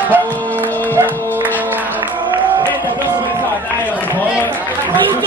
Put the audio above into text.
Fuerte aplauso para esta batalla, por favor.